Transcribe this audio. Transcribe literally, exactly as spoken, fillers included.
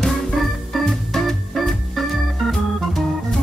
(no speech)